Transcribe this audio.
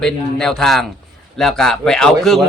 เป็นแนวทาง แล้วก็ไปเอาเครื่อง